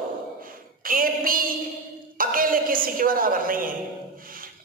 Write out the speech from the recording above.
Kp अकेले किसी के बराबर नहीं है।